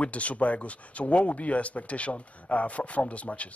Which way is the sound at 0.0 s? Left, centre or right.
Left.